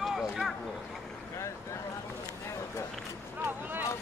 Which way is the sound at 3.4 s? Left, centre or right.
Right.